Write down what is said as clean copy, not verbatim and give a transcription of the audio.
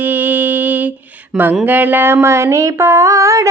మంగళమని పాడ.